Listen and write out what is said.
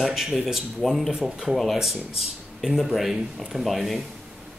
Actually this wonderful coalescence in the brain of combining.